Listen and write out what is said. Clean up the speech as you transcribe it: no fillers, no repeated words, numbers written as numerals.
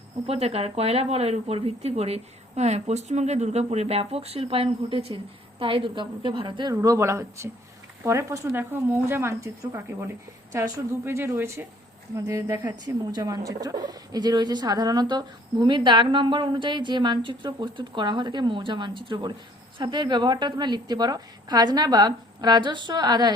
উপত্যকার কয়লা বলয়ের উপর ভিত্তি করে পশ্চিমবঙ্গের দুর্গাপুরে ব্যাপক শিল্পায়ন ঘটেছে, তাই দুর্গাপুরকে ভারতের রুড়ো বলা হচ্ছে। পরের প্রশ্ন দেখো, মৌজা মানচিত্র কাকে বলে? 402 পেজে রয়েছে, তোমাদের দেখাচ্ছি মৌজা মানচিত্র। এই যে রয়েছে, সাধারণত ভূমির দাগ নম্বর অনুযায়ী যে মানচিত্র প্রস্তুত করা হয় তাকে মৌজা মানচিত্র বলে। সাথে এর ব্যবহারটা তোমরা লিখতে পারো, খাজনা বা রাজস্ব আদায়।